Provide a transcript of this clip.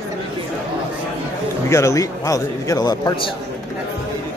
We got Elite. Wow, you got a lot of parts.